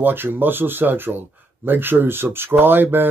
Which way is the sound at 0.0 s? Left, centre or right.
Right.